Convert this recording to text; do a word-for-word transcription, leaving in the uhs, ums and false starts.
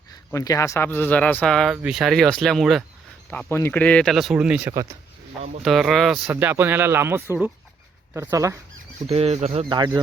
कारण की हा साप जरासा विषारी असल्यामुळं तर आपण इकडे त्याला सोडू नाही शकत. तर सध्या आपण याला लांबच सोडू. तर चला, कुठे जसं दाट.